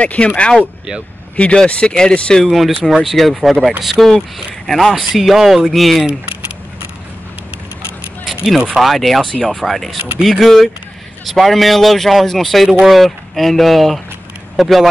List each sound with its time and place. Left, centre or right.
0.0 s speech: left
2.4 s speech: centre
8.7 s speech: centre